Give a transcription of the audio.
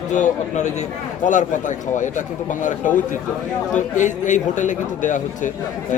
আপনার এই যে কলার পাতায় খাওয়া, এটা কিন্তু বাংলার একটা ঐতিহ্য। তো এই হোটেলে কিন্তু দেয়া হচ্ছে।